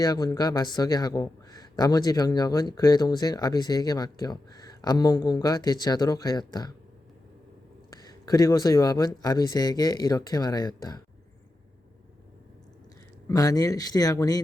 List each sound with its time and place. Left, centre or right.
0.0 s speech: centre
8.3 s speech: centre
13.2 s speech: centre